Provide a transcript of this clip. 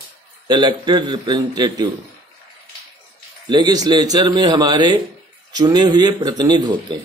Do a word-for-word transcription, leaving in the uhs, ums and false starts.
Elected representative. Legislature में हमारे चुने हुए प्रतिनिधि होते हैं।